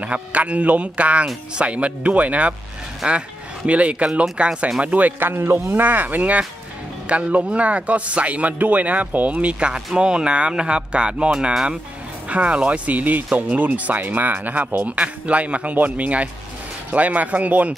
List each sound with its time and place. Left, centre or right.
0.0 s a man's voice: right
5.3 s speech: right
5.9 s a man's voice: right
14.9 s a man's voice: right